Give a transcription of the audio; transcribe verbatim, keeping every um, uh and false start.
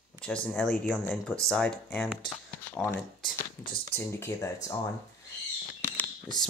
which has an L E D on the input side and on it, just to indicate that it's on. This